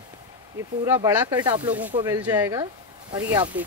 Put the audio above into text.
ये पूरा बड़ा कट आप लोगों को मिल जाएगा। और ये आप देख।